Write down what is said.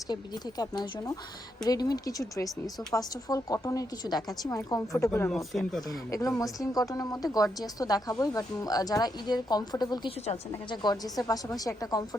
BD থেকে আপনাদের জন্য রেডিমেড কিছু ড্রেস নিয়ে। So first of all কটনের কিছু দেখাচ্ছি, মানে কমফোর্টেবলের মধ্যে। এগুলো মসলিন কটনের মধ্যে গর্জিয়াস তো দেখাবোই, বাট যারা ঈদের কমফোর্টেবল কিছু চাচ্ছেন, দেখা যায় গর্জিয়াসের পাশাপাশি একটা কমফোর্টেবল।